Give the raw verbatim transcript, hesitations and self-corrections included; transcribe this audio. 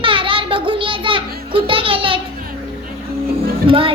पारावर बघून ये जा, कुठं गेलेत.